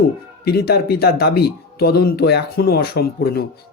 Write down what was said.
পীড়িতার পিতার দাবি, তদন্ত এখনও অসম্পূর্ণ।